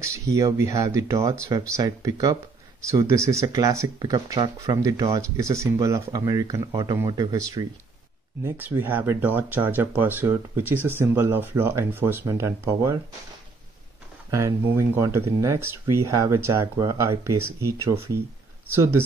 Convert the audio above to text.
Next, here we have the Dodge Sweptside pickup. So this is a classic pickup truck from the Dodge, is a symbol of American automotive history. Next we have a Dodge Charger Pursuit, which is a symbol of law enforcement and power. And moving on to the next, we have a Jaguar I-Pace E-Trophy. So this